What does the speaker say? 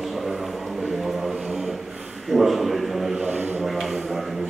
صل على محمد وعلى آل محمد كما صليت على إبراهيم وعلى آل إبراهيم.